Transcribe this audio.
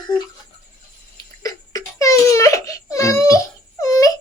Mummy.